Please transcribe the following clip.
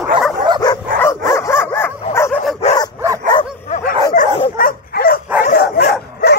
(no speech)